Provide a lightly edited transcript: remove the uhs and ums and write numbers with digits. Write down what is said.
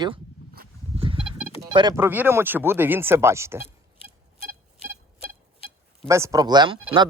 Перепровіримо, чи буде він це бачити. Без проблем. На